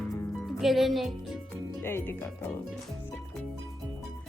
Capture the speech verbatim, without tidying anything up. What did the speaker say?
Gelenek. Lady Gaga olabilir mesela.